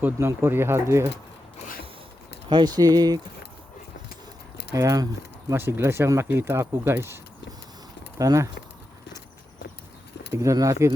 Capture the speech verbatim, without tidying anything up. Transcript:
Likod ng Korea Hardware. Hi, Sik. Ayan, masigla siyang makita ako, guys. Tana. Tignan natin.